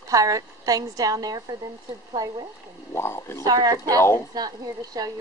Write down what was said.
Pirate things down there for them to play with. Wow, and look at the bell. Captain's not here to show you.